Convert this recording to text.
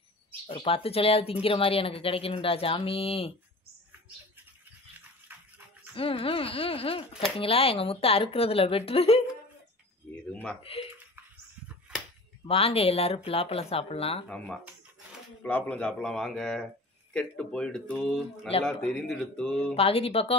ஒரு 10 சொலையாவது திங்கிற மாதிரி எனக்கு கிடைக்கணும்டா சாமி. ம் ம் ம் ம் பார்த்தீங்களா எங்கள் முத்தை அறுக்கிறதுல வெற்று. எதுமா? வாங்க எல்லாரும் பலாப்பழம் சாப்பிட்லாம். ஆமாம், பலாப்பழம் சாப்பிடலாம் வாங்க. கெட்டு போயிடுத்து, நல்லா தெரிந்துடுத்து. பகுதி பக்கம்.